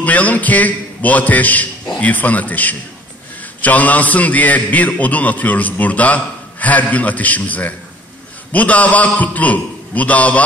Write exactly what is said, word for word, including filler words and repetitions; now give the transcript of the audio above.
Unutmayalım ki bu ateş irfan ateşi. Canlansın diye bir odun atıyoruz burada her gün ateşimize. Bu dava kutlu, bu dava.